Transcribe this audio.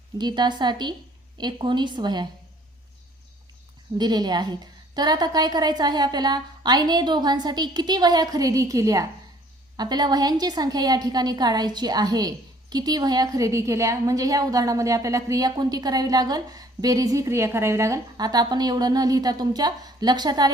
गीतासाठी 19 वह्या दिलेल्या आहेत. तर आता काय करायचं आहे आपल्याला? आईने दोघांसाठी किती वह्या खरेदी केल्या? आपल्याला वह्यांची संख्या या ठिकाणी काढायची आहे. किती वह्या खरेदी केल्या म्हणजे ह्या उदाहरणामध्ये आपल्याला क्रिया कोणती करावी लागेल? बेरीज ही क्रिया करावी लागेल. आता आपण एवढं न लिहिता तुमच्या लक्षात आले.